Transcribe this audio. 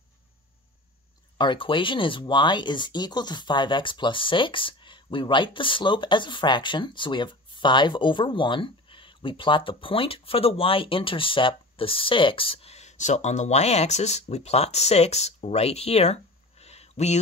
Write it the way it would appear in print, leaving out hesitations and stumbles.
Our equation is y is equal to 5x plus 6. We write the slope as a fraction, so we have 5 over 1. We plot the point for the y-intercept, the 6. So on the y-axis, we plot 6 right here. We